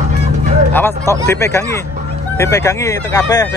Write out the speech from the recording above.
Awas tok dipegangi. Dipegangi itu kabeh.